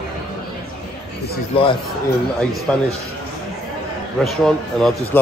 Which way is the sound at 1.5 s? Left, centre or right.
Centre.